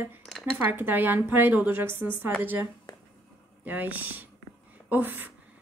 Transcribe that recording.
Ne fark eder yani, parayı dolduracaksınız sadece. Ay. Of.